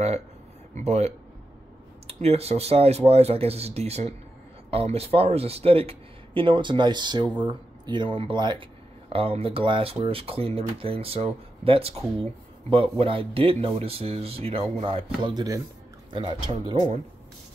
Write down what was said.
That. But yeah, so size wise, I guess it's decent. As far as aesthetic, you know, it's a nice silver, you know, and black. The glassware is clean and everything, so that's cool. But what I did notice is, you know, when I plugged it in and I turned it on,